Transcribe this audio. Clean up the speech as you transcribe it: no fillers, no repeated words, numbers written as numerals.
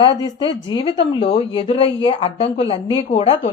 ఆరాధిస్తే జీవితంలో ఎదురయ్యే అడ్డంకులన్నీ కూడా.